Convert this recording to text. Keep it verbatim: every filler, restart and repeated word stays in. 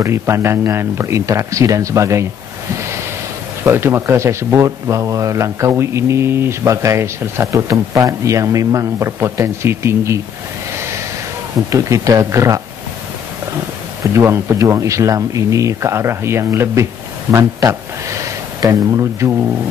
Beri pandangan, berinteraksi dan sebagainya. Sebab itu maka saya sebut bahawa Langkawi ini sebagai salah satu tempat yang memang berpotensi tinggi untuk kita gerak pejuang-pejuang Islam ini ke arah yang lebih mantap dan menuju.